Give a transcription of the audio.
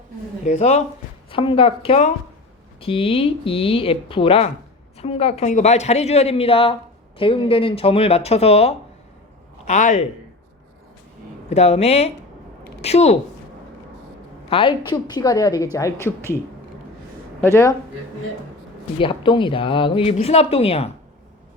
그래서 삼각형 DEF랑 삼각형, 이거 말 잘해줘야 됩니다. 대응되는 점을 맞춰서 R, 그 다음에 Q, RQP가 돼야 되겠지. RQP. 맞아요? 네. 이게 합동이다. 그럼 이게 무슨 합동이야?